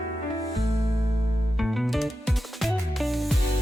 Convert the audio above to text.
(no speech)